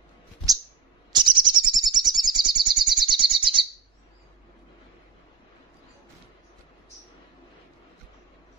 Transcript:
(no speech)